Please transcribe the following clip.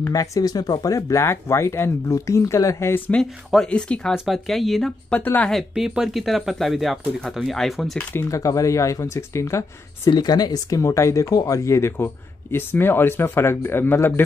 MagSafe इसमें proper है, black, white and blue, तीन कलर है इसमें। और इसकी खास बात क्या है, ये ना पतला है, पेपर की तरह पतला। भी आपको दिखाता हूँ, ये आईफोन 16 का कवर है, ये आईफोन 16 का सिलिकॉन है। इसकी मोटाई देखो और ये देखो, इसमें और इसमें फर्क, मतलब।